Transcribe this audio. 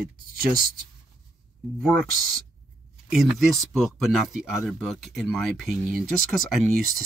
It just works in this book, but not the other book, in my opinion, just because I'm used to